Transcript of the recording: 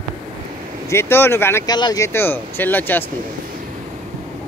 జీతు నువ్వు వెనక్కి వెళ్ళాలి జీతు, చెల్లి వచ్చేస్తుంది.